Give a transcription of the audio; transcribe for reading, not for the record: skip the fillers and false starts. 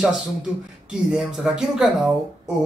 Assunto que iremos tratar aqui no canal.